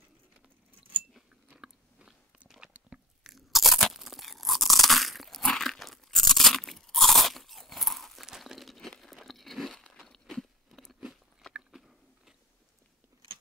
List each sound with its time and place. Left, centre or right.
1.5 s biting: centre
3.3 s crunch: centre
11.5 s biting: centre